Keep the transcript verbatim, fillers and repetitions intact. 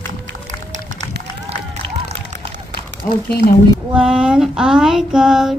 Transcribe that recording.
Okay, now we When I go.